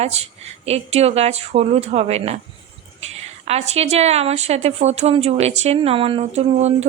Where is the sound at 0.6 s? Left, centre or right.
Right.